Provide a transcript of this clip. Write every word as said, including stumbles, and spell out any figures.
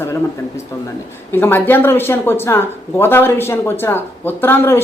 మనకు కనిపిస్తుందండి. ఇంకా మధ్యాంధ్ర విషయానికి వచ్చిన, గోదావరి విషయానికి వచ్చిన, ఉత్తరాంధ్ర.